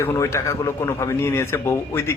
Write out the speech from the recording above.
দেখুন ওই টাকাগুলো কোনোভাবে নিয়ে নিয়েছে বউ ওই দিক।